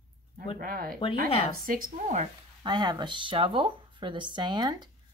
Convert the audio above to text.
All right. What do you have? I have 6 more. I have a shovel for the sand.